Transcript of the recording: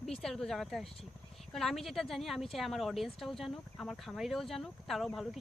বিস্তারিত জানাতে আসছি। কারণ আমি যেটা জানি, আমি চাই আমার অডিয়েন্সটাও জানুক, আমার খামারিরাও জানুক, তারাও ভালো।